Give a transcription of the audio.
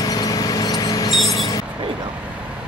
There you go.